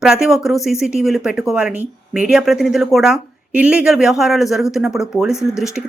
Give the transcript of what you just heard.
ప్రతి ఒక్కరూ సీసీటీవీలు పెట్టుకోవాలని, మీడియా ప్రతినిధులు కూడా ఇల్లీగల్ వ్యవహారాలు జరుగుతున్నప్పుడు పోలీసులు దృష్టికి